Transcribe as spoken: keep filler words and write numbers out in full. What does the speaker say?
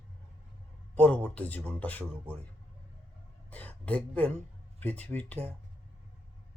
পরবর্তী জীবনটা শুরু করি। দেখবেন পৃথিবীটা।